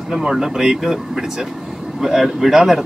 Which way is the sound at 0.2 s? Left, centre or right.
Centre.